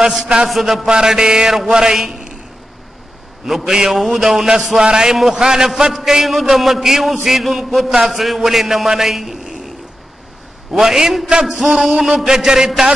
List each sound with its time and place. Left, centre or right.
0.5 s a man's voice: centre
0.8 s a man's voice: centre
3.4 s a man's voice: centre
10.7 s a man's voice: centre